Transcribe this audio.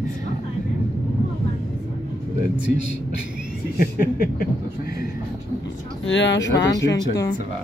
Oder ein Zisch. Ja, Schwan schwimmt da.